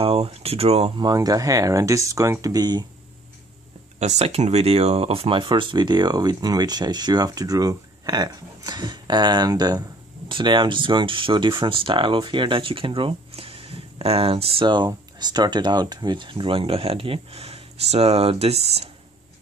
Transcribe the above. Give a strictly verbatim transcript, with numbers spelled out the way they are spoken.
How to draw manga hair, and this is going to be a second video of my first video in which I show you how to draw hair. And uh, today I'm just going to show different style of hair that you can draw. And so I started out with drawing the head here. So this